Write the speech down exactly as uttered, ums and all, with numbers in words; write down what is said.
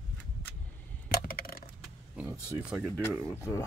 Let's see if I could do it with the